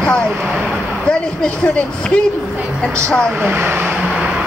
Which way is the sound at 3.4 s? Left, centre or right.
Right.